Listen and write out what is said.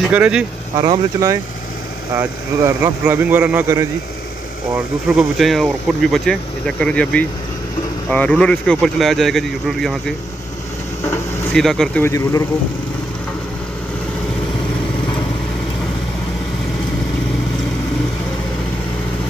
करें जी, आराम से चलाएं, रफ ड्राइविंग वगैरह ना करें जी, और दूसरों को बचाएं और ख़ुद भी बचें। ये चेक करें जी, अभी रूलर इसके ऊपर चलाया जाएगा जी, रूलर यहाँ से सीधा करते हुए जी रूलर को।